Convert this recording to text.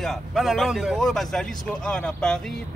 Bana Londres. Oyo bazali sikoyo awa na Paris.